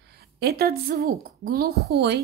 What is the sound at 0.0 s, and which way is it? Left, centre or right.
A woman's voice, right.